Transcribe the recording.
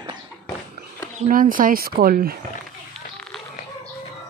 Unahan sa school.